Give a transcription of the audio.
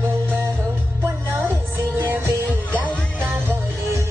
ဘုံမဟုတ်ပွက်လောတဲ့စင်ရံပေးကောင်းပါပေါ်လေ။